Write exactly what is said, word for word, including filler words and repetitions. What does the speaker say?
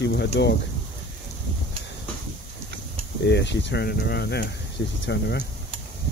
She with her dog. Yeah, she's turning around now. See, she turning around.